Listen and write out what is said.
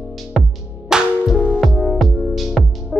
(no speech)